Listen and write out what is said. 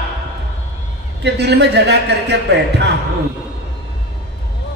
कि दिल में जगह करके बैठा हूं।